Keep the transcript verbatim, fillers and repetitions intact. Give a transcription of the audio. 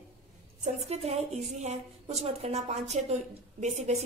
संस्कृत है, इजी है, कुछ मत करना, पांच छह तो बेसिक बेसिक।